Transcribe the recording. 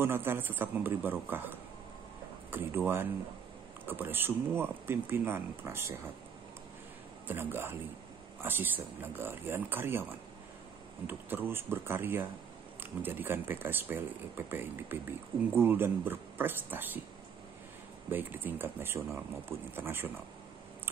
Ta'ala tetap memberi barokah, keridoan kepada semua pimpinan, penasehat, tenaga ahli, asisten tenaga ahli, dan karyawan untuk terus berkarya menjadikan PKSPLI PPIM IPB unggul dan berprestasi baik di tingkat nasional maupun internasional.